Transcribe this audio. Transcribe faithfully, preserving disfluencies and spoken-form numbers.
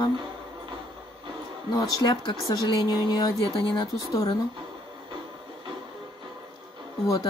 Но вот шляпка, к сожалению, у нее одета не на ту сторону. Вот.